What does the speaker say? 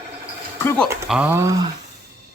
그리고 아.